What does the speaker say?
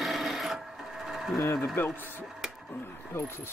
The belts are